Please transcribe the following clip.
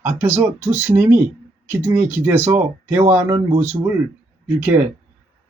앞에서 두 스님이 기둥에 기대서 대화하는 모습을 이렇게.